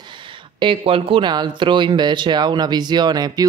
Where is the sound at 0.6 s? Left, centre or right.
Right.